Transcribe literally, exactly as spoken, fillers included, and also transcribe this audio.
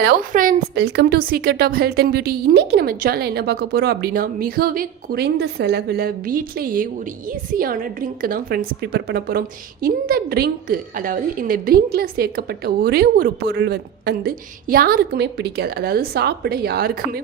Hello friends, welcome to Secret of Health and Beauty. இன்றைக்கி நம்ம channel என்ன பார்க்க போகிறோம் அப்படின்னா, மிகவே குறைந்த செலவில் வீட்டிலேயே ஒரு ஈஸியான ட்ரிங்க்கு தான் ஃப்ரெண்ட்ஸ் ப்ரிப்பேர் பண்ண போகிறோம். இந்த ட்ரிங்க்கு, அதாவது இந்த ட்ரிங்க்கில் சேர்க்கப்பட்ட ஒரே ஒரு பொருள் வந்து யாருக்குமே பிடிக்காது. அதாவது சாப்பிட யாருக்குமே.